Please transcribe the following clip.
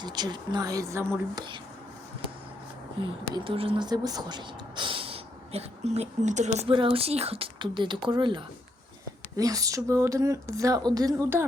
Навіть за мольби. Він дуже на тебе схожий. Як ми розбиралися їхати туди до короля. Він щоб за один удар.